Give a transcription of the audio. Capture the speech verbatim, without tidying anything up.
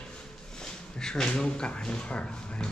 这事儿都赶一块儿了，哎呦。